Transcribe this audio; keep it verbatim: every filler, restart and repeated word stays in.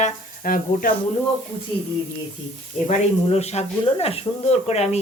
গোটা মূলোও কুচিয়ে দিয়ে দিয়েছি। এবার এই মূলোর শাকগুলো না সুন্দর করে আমি।